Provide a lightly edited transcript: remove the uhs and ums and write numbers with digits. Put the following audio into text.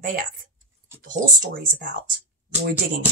Bath. The whole story's about Roy digging.